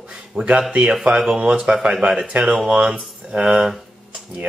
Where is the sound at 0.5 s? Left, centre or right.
Right.